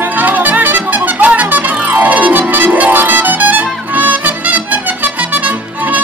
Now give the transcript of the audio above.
En todo México, compadre.